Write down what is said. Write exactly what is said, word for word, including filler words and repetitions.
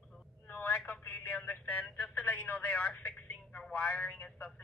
No, I completely understand. Just to let you know, they are fixing their wiring and stuff, so